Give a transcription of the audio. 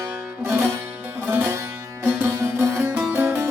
(no speech)